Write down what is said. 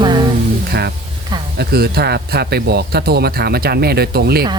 มา ครับ ค่ะ ก็คือถ้าไปบอกถ้าโทรมาถามอาจารย์แม่โดยตรงเลข